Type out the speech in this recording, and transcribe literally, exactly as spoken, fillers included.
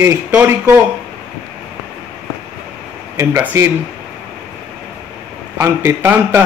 Histórico en Brasil, ante tantas